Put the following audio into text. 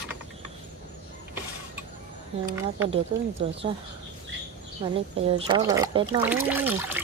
Nó cái điều tôi rồi cho mà đi bây giờ rõ rồi bên nó.